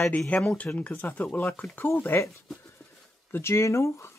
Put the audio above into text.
Lady Hamilton, because I thought, well, I could call that the journal.